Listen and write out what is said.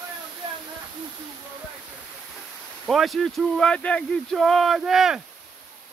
Watch YouTube, right? Thank you, Jordan.